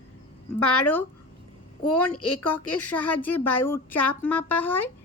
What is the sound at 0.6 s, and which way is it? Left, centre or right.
Speech, left.